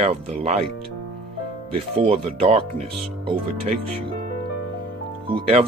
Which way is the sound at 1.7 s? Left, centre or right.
Centre.